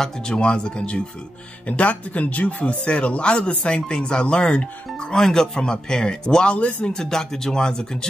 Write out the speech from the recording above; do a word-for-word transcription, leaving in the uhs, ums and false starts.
Doctor Jawanza Kunjufu. And Doctor Kunjufu said a lot of the same things I learned growing up from my parents. While listening to Doctor Jawanza Kunjufu,